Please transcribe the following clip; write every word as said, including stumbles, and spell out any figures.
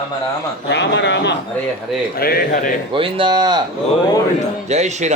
Rama Rama Rama Rama Hare Hare Hare Hare. Govinda Govinda. Jai Sriram.